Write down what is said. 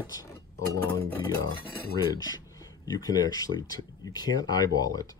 Along the ridge, you can actually, you can't eyeball it.